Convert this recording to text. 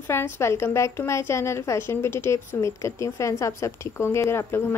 Friends, welcome back to my channel fashion beauty tips. उम्मीद करती हूँ फ्रेंड्स आप सब ठीक होंगे। अगर आप लोग हमारे